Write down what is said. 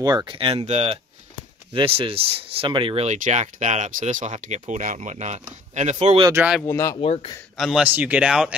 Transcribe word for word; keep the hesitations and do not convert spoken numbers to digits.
Work. And the this is, somebody really jacked that up, so this will have to get pulled out and whatnot. And the four-wheel drive will not work unless you get out.